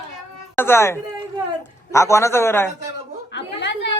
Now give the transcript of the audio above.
कोणाचा आहे हा? कोणाचं घर आहे?